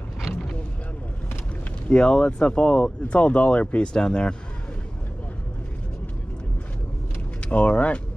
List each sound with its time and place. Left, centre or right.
0.3 s vehicle: centre
1.9 s speech: centre
7.4 s speech: left